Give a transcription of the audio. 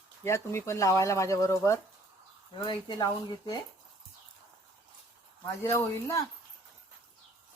या तुम्ही पण लावायला माझ्या बरोबर. हे बघा, इथे लावून घेते, भाजीला होईल ना.